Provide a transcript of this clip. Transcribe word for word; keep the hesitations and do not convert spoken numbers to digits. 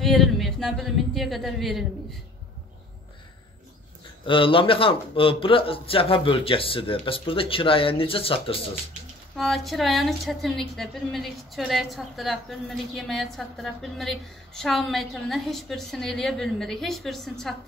Verilməyib, nə bilim, indiyə qədər verilməyib. Lamiyə xanım, bura cəbhə bölgəsidir. Bəs burada kirayə necə çatdırsınız? Valla kirayəni çətinliklə bilmirik, çörəyə çatdıraq, bilmirik, yeməyə çatdıraq, bilmirik, uşağın məktəbinə heç birisini eləyə bilmirik, heç birisini çatdıraq.